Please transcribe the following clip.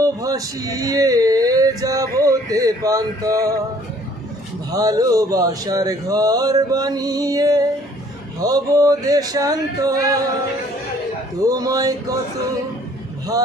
ভাসিয়ে যাবতে পান্ত, ভালোবাসার ঘর বানিয়ে হব দেশান্ত। তোমায় কত।